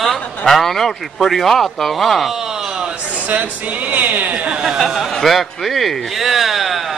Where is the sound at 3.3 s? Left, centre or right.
Right.